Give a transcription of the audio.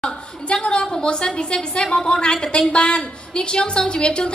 អញ្ចឹងរាល់ promotion ពិសេសពិសេសបងប្អូនអាចទៅទិញបាន។ នេះខ្ញុំសូមជម្រាបជូន។